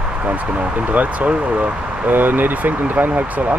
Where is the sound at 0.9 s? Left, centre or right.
Right.